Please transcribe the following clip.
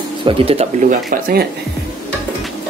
Sebab kita tak perlu rapat sangat.